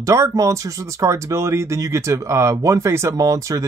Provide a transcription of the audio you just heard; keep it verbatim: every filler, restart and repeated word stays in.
Dark monsters for this card's ability, then you get to uh, one face-up monster that